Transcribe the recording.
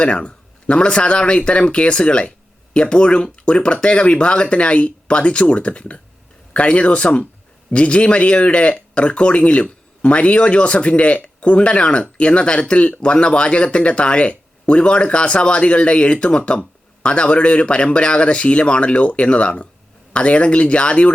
ആണ്. നമ്മൾ സാധാരണ ഇത്തരം കേസുകളെ എപ്പോഴും ഒരു പ്രത്യേക വിഭാഗത്തിനായി പതിച്ചു കൊടുത്തിട്ടുണ്ട്. കഴിഞ്ഞ ദിവസം ജിജി മരിയോയുടെ റെക്കോർഡിങ്ങിലും മരിയോ ജോസഫിന്റെ കുണ്ടനാണ് എന്ന തരത്തിൽ വന്ന വാചകത്തിന്റെ താഴെ ഒരുപാട് കാസാവാദികളുടെ എഴുത്ത് മൊത്തം അത് അവരുടെ ഒരു പരമ്പരാഗത ശീലമാണല്ലോ എന്നതാണ്. അതേതെങ്കിലും ജാതിയുടെ